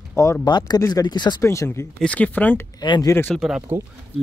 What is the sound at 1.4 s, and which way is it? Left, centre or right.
Speech, left.